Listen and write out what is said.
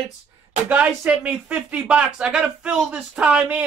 The guy sent me $50. I gotta fill this time in.